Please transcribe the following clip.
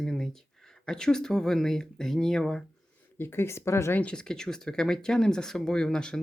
Змінити. А чувство вины, гнева, якесь пораженческе чувство, яке ми тянемо за собою в наше.